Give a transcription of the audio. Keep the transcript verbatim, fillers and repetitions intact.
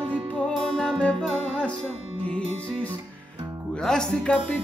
Λοιπόν να με βασανίζεις, κουράστηκα.